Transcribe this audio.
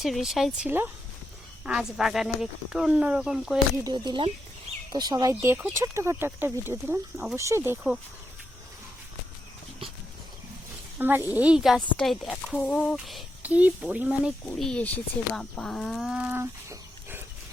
বিষয় ছিল। আজ বাগানের একটু অন্যরকম করে ভিডিও দিলাম, তো সবাই দেখো, ছোট্টখাট্ট একটা ভিডিও দিলাম, অবশ্যই দেখো। আমার এই গাছটাই দেখো কি পরিমাণে কুড়ি এসেছে বাবা।